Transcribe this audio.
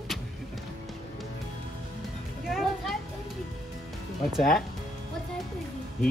What type is he? What's that? What type is he?